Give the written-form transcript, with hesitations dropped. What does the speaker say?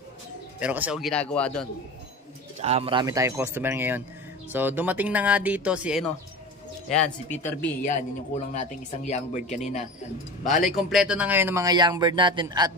Pero kasi ako ginagawa doon. Marami tayong customer ngayon. So dumating na nga dito si ano. Yan, si Peter B. Yan, yun yung kulang nating isang young bird kanina. Bale, kompleto na ngayon ng mga young bird natin at